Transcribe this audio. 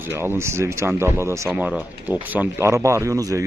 Ya alın size bir tane daha Lada Samara. 90 araba arıyorsunuz ya.